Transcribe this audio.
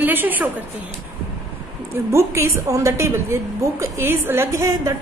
Relation show करते हैं। Book is on the table, ये बुक is अलग है, द